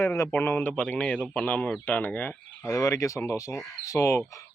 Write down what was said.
இருந்த பொண்ணை வந்து பார்த்திங்கன்னா எதுவும் பண்ணாமல் விட்டானுங்க. அது வரைக்கும் சந்தோஷம். ஸோ.